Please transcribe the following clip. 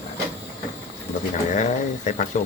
บ่พี่น้องเอ้ย ใส่ผักโช